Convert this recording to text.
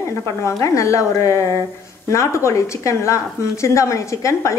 என்ன பண்ணுவாங்க, நல்ல ஒரு நாட்டுக்கோழி சிக்கன்லாம், சிந்தாமணி சிக்கன், பள்ளி.